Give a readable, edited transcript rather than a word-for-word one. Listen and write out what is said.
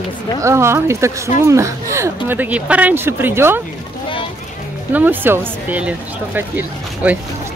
Ага, и так шумно. Мы такие, пораньше придем. Но мы все успели, что хотели. Ой.